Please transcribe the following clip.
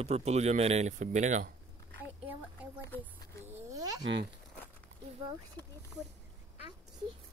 Super pulo de Homem-Aranha, ele foi bem legal. Eu vou descer e vou subir por aqui.